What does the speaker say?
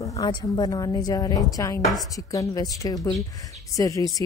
आज हम बनाने जा रहे हैं Chinese chicken vegetable से रेसिपी।